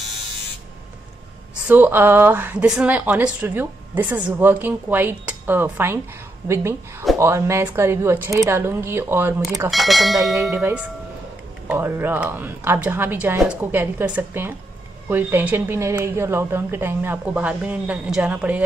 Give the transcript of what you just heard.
So this is my honest review. This is working quite fine with me और मैं इसका review अच्छा ही डालूंगी और मुझे काफ़ी पसंद आई है ये डिवाइस। और आप जहाँ भी जाएँ उसको कैरी कर सकते हैं, कोई टेंशन भी नहीं रहेगी और लॉकडाउन के टाइम में आपको बाहर भी नहीं जाना पड़ेगा।